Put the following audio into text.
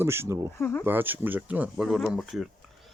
Mı şimdi bu? Daha çıkmayacak değil mi? Bak oradan bakıyor.